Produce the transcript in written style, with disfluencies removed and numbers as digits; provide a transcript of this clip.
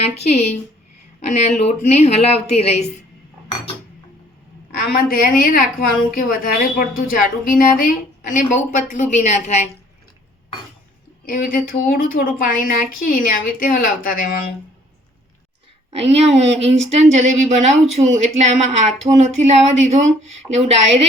નાખી અને આ લોટને હલાવતી રહીશ. આમાં ધ્યાન એ રાખવાનું કે વધારે પડતું જાડું બી ના રહે અને બહુ પતલું બી ના થાય. એવી રીતે થોડું થોડું પાણી નાખીને આવી રીતે હલાવતા રહેવાનું. અહીંયા હું ઇન્સ્ટન્ટ જલેબી બનાવું છું, એટલે આમાં આથો નથી લાવવા દીધો, એટલે હું ડાયરેક્ટ.